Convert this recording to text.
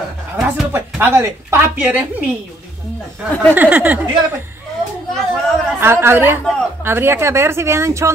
Abrácelo pues, hágale, papi, eres mío. Dígale pues. Habría que ver si vienen.